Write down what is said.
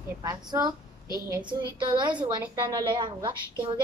¿Qué pasó? De Jesús y todo eso, Juan está no lo deja jugar, que juegue.